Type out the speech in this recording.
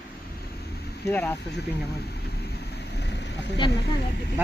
हे जरा असं शूटिंग. त्यांना सांगा की.